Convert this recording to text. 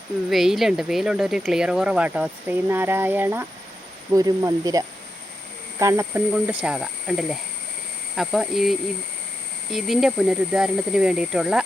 വെയിലുണ്ട്, ഒരു ക്ലിയർ കുറവാട്ടോ. ശ്രീനാരായണ ഗുരുമന്ദിരം കണ്ണപ്പൻകുണ്ട് ശാഖ ഉണ്ടല്ലേ. അപ്പോൾ ഇതിന്റെ പുനരുദ്ധാരണത്തിന് വേണ്ടിയിട്ടുള്ള